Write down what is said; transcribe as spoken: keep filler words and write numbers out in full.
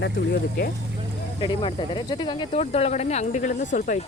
ತುಳಿಯೋದಕ್ಕೆ ready ಮಾಡ್ತಾ ಇದ್ದಾರೆ. ಜೊತೆಗೆ ಹಂಗೆ ತೋಟದೊಳಗಡೆ ಅಂಗಡಿಗಳನ್ನು ಸ್ವಲ್ಪ.